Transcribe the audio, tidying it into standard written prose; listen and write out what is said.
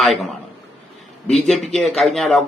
നിർണായകമാണ്. ബിജെപിക്ക് കഴിഞ്ഞ.